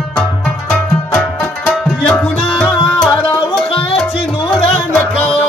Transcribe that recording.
یا ګناه راوښیه چې نوره نه کوم.